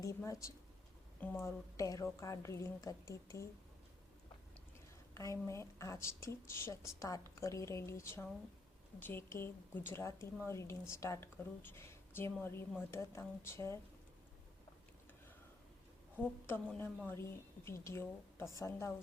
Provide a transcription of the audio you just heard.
હિન્દીમાં જ મારું ટેરો કાર્ડ રીડિંગ કરતી હતી. આ મેં આજથી જ સ્ટાર્ટ કરી રહેલી છું, જે કે ગુજરાતીમાં રીડિંગ સ્ટાર્ટ કરું છું, જે મારી મધર ટંગ છે. હોપ તમને મારી વિડીયો પસંદ આવશે.